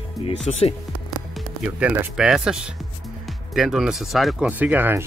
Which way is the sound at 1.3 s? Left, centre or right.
Centre.